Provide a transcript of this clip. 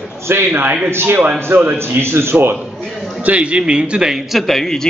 所以哪一个切完之后的集是错的？这等于已经。